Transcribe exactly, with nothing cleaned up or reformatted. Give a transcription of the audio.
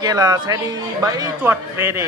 Kia là sẽ đi bẫy chuột về để.